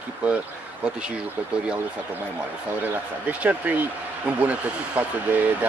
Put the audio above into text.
Echipă, poate și jucătorii au lăsat-o mai moale, s-au relaxat. Deci cert e îmbunătățit față de